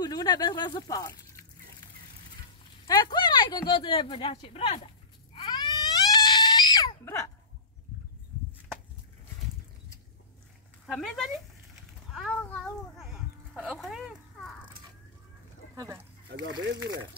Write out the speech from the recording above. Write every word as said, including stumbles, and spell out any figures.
نونه به راز پاش. ها کوی رای کن گودره بلاچی برادا. برا. همه زنی؟ اوخی. خبر. از آبه زوره.